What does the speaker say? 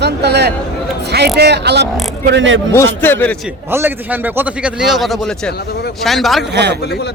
তাহলে সাইডে আলাপ করে নে। বুঝতে পেরেছি, ভালো লেগেছে শাহিন ভাই কথা, ঠিক আছে, লিগাল কথা বলেছেন শাহিন ভাই। আরেকটা কথা বলি।